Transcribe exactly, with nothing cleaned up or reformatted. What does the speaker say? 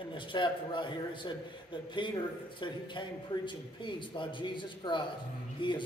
In this chapter right here, it said that Peter said he came preaching peace by Jesus Christ. Mm-hmm. He is